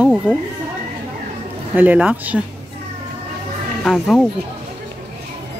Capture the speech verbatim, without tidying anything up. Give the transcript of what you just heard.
Euros. Elle est large. À vingt euros.